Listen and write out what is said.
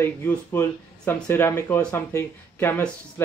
Useful, some ceramic or something. Chemists.